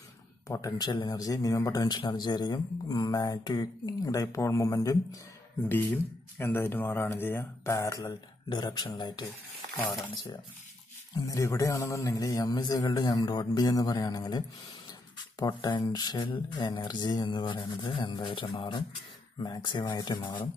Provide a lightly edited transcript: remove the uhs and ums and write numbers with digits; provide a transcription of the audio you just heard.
Potential energy, minimum potential energy ആയിരിക്കും. Magnetic dipole മൊമെൻറ്റും ബിയും എന്തായിട്ട് മാറുകയാണ് ചെയ്യുക? പാരലൽ ഡയറക്ഷനിലായിട്ട് മാറുകയാണ് ചെയ്യുക. എന്നാൽ ഇവിടെയാണെന്നുണ്ടെങ്കിൽ M is equal to m dot B എന്ന് പറയുകയാണെങ്കിൽ പൊട്ടൻഷ്യൽ എനർജി എന്ന് പറയുന്നത് എന്തായിട്ട് മാറും? മാക്സിമം ആയിട്ട് മാറും.